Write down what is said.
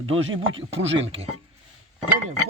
Должны бути пружинки. Поняв?